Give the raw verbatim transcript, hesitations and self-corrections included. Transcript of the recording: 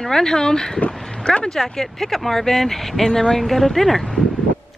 Run home, grab a jacket, pick up Marvin, and then we're gonna go to dinner.